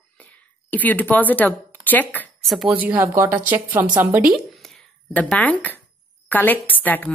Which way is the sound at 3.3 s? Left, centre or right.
Right.